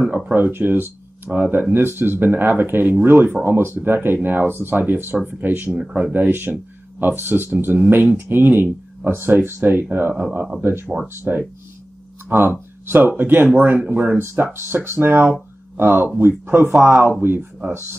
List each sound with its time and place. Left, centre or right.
0.1 s speech: right
5.8 s speech: centre
6.1 s speech: right
12.4 s speech: right